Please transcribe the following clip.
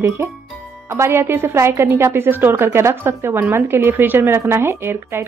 देखिए अब बारी आती है इसे फ्राई करने की। आप इसे स्टोर करके रख सकते हो 1 मंथ के लिए, फ्रीजर में रखना है, एयर टाइट।